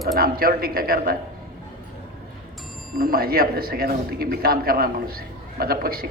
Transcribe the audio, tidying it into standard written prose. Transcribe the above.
आमच्यावर टीका करता. म्हणून माझी आपल्या सगळ्यांना होती की मी काम करणार माणूस आहे, माझा पक्ष.